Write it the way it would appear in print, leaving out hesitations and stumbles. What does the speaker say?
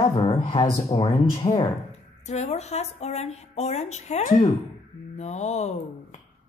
Trevor has orange hair. Trevor has orange hair? 2. No.